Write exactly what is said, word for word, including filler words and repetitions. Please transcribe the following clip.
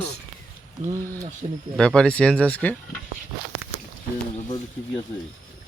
ব্যাপারই চেঞ্জ আজকে। ঠিকই আছে।